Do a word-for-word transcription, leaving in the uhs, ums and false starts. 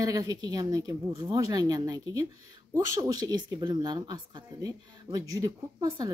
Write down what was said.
Neyrografiyaga kelganimdan keyin, bu rivojlangandan keyin o'sha o'sha eski bilimlarim asqatdida va juda ko'p masala.